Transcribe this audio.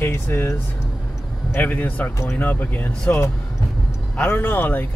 Cases, everything start going up again. So I don't know, like.